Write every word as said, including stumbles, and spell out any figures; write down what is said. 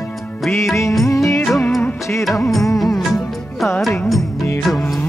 വിരിഞ്ഞിടും ചിരം അറിഞ്ഞിടും.